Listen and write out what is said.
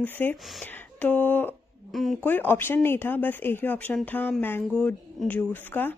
से। तो कोई ऑप्शन नहीं था, बस एक ही ऑप्शन था मैंगो जूस का।